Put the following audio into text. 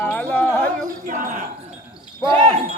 ஆலாலும். வா.